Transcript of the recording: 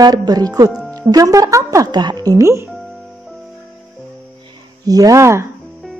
Berikut. Gambar apakah ini? Ya.